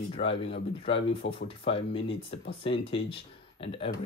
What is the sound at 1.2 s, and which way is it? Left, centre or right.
Speech, left.